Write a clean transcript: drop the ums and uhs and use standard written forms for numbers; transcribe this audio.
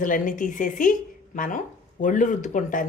అన్నీ తీసేసి మనం ఒళ్ళు రుద్దుకుంటాను.